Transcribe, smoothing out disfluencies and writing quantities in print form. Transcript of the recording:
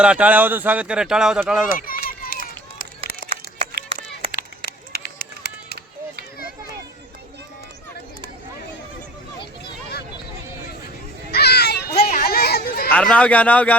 चला, टाळ्या वाजवून स्वागत करा. टाळ्या वाजवा, टाळ्या वाजवा. अरे नाव घ्या, नाव घ्या.